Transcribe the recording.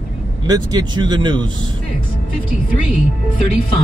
Let's get you the news. 6:53:35.